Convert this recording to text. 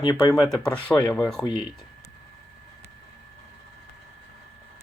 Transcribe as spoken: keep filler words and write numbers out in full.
Не поймете, про що я, ви охуєєте.